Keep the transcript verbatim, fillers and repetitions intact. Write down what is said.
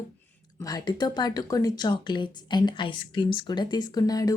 వాటితో పాటు కొన్ని chocolates and ice creams కూడా తీసుకున్నాడు.